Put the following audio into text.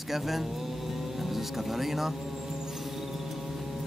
Kevin, and this is Katarina.